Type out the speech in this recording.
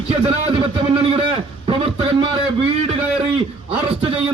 ജനാധിപത്യ മുന്നണിയുടെ പ്രവർത്തകന്മാരെ വീട് കയറി അറസ്റ്റ് ചെയ്യുന്ന.